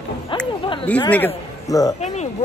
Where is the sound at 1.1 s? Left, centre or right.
Centre.